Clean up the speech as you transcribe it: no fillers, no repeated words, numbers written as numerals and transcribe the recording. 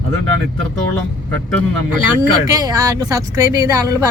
അതുകൊണ്ടാണ് ഇത്രത്തോളം പെട്ടെന്ന് നമ്മൾ അല്ല, അന്നൊക്കെ സബ്സ്ക്രൈബ് ചെയ്ത ആളുകൾ.